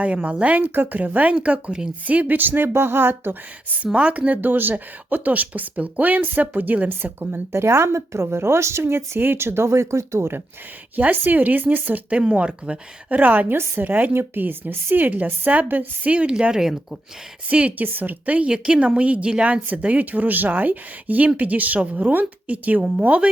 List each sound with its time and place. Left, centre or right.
0.0 s speech: right
2.7 s speech: right
3.9 s speech: right
4.4 s speech: right
11.1 s speech: right
12.1 s speech: right
13.1 s speech: right
14.1 s speech: right
16.0 s speech: right
16.3 s speech: centre
17.5 s speech: right
17.8 s speech: right
18.3 s speech: right